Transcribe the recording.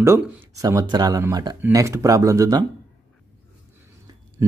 సంవత్సరాలు అనమాట. Next problem చూద్దాం.